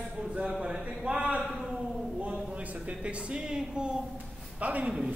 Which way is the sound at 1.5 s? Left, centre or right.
Centre.